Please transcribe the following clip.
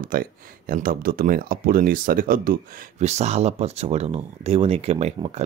ఎంత అద్భుతమైన! అప్పుడు నీ సరిహద్దు విశాలపరచబడును. దేవునికి మహిమ.